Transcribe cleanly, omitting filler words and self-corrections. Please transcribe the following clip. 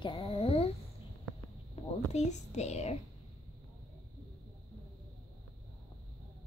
Go. All these there.